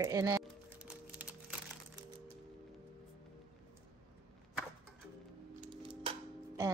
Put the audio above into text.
In it. And